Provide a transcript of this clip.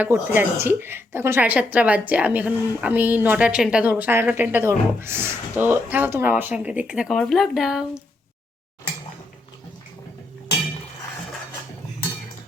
করতে যাচ্ছি। তখন 7:30 বাজছে। আমি 9টার ট্রেনটা ধরবো, 9:30 ট্রেনটা ধরবো। তো থাকো তোমরা আমার সঙ্গে, দেখতে থাকো আমার ব্লগটাও।